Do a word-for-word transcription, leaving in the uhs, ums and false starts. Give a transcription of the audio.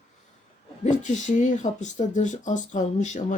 Bir kişi hapistedir, az kalmış ama.